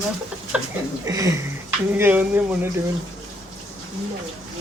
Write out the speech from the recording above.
இங்கே வந்து என் பொண்டாட்டி மேலே.